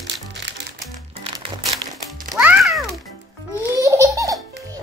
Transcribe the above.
Wow!